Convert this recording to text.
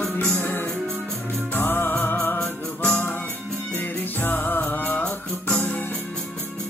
भी है बागबां तेरी शाख पर।